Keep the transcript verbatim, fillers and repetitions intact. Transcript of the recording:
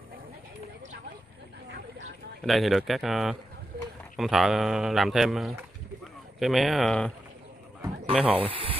Ở đây thì được các ông thợ làm thêm cái mé mé hồ này.